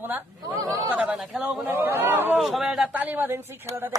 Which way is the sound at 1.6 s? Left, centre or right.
Right.